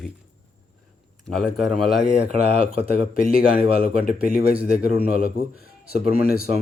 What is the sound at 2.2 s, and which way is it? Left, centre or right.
Speech, right.